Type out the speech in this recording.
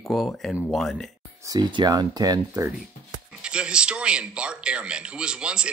Equal and one. See John 10:30. The historian Bart Ehrman, who was once